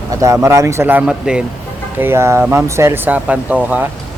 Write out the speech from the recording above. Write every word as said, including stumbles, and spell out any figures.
At ah, maraming salamat din kay ah, Ma'am Celsa Pantoja.